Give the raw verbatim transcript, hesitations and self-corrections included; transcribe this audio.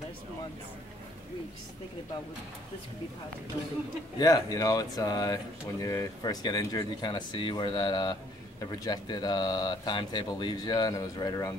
Last months, weeks, thinking about what this could be a possibility. Yeah, you know, it's uh, when you first get injured, you kinda see where that uh, the projected uh, timetable leaves you, and it was right around.